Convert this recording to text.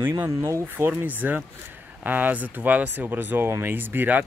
Но има много форми за това да се образоваме.